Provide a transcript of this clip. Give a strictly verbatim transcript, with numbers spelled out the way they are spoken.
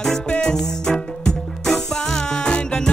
Space to find.